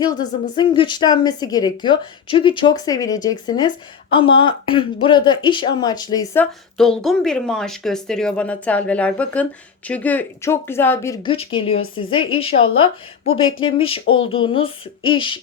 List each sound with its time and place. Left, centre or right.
0.0 s a woman's voice: centre